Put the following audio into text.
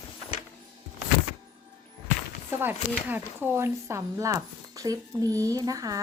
สวัสดีค่ะทุกคนสำหรับคลิปนี้นะคะ